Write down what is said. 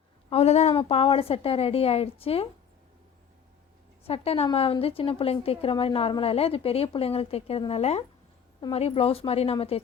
அவ்வளோதான், நம்ம பாவாடை சட்டை ரெடி ஆயிடுச்சு. சட்டை நம்ம வந்து சின்ன பிள்ளைங்க தைக்கிற மாதிரி நார்மலாக இல்லை, இது பெரிய பிள்ளைங்களுக்கு தைக்கிறதுனால இந்த மாதிரி ப்ளவுஸ் மாதிரி நம்ம.